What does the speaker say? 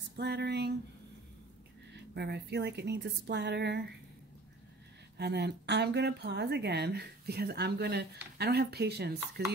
Splattering wherever I feel like it needs a splatter. And then I'm gonna pause again because I don't have patience because